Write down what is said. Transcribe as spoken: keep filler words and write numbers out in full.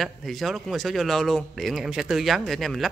Thì số đó cũng là số Zalo luôn, điện em sẽ tư vấn để anh em mình lắp.